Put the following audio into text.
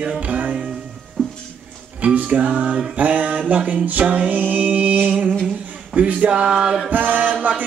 Pay? Who's got a padlock and chain? Who's got a padlock?